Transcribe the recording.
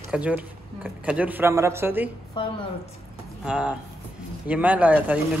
खजूर, खजूर from Arab Saudi. हाँ, ये मैं लाया था।